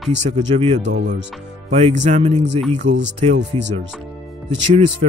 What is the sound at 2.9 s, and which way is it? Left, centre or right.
Speech, right.